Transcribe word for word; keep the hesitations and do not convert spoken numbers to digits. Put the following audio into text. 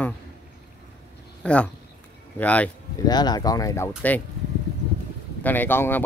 Thấy không? Rồi thì đó là con này đầu tiên. Con này con.